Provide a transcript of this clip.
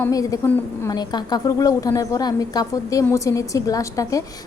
আমি এই যে দেখুন মানে কাপড়গুলো উঠানোর পরে আমি কাপড় দিয়ে মুছে নিচ্ছি গ্লাসটাকে।